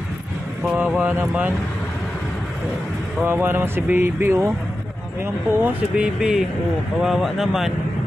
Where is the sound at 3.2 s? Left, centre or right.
Right.